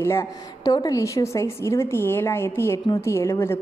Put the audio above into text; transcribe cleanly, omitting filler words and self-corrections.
Total issue size 27,870.